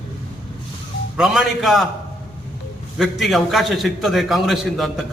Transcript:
ಪ್ರಾಮಾಣಿಕ ವ್ಯಕ್ತಿಗೆ ಅವಕಾಶ ಸಿಗ್ತದೆ ಕಾಂಗ್ರೆಸ್ಸಿಂದ ಅಂತ.